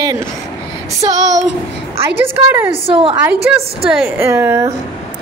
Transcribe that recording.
So I just.